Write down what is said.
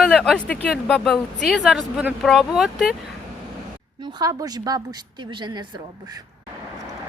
Ось такі от bubble tea, зараз будемо пробувати. Ну, хабуш бабуш ти вже не зробиш.